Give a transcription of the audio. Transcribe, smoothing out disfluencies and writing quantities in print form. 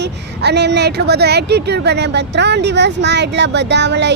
અને એમને એટલો બધો એટીટ્યૂડ બને, પણ 3 દિવસમાં એટલા બધા મતલબ.